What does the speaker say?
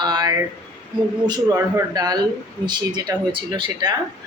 আর মুগ মুসুর অড়হর ডাল মিশিয়ে যেটা হয়েছিল সেটা।